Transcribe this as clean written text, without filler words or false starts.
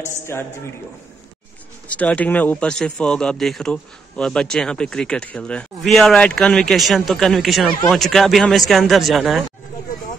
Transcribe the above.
Start the video. Starting में ऊपर से फॉग आप देख रहे हो और बच्चे यहाँ पे क्रिकेट खेल रहे हैं। We are at convocation, तो कन्वोकेशन हम पहुंच चुके हैं। अभी हमें इसके अंदर जाना है।